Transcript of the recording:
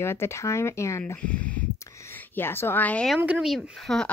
At the time, and yeah, so I am gonna be.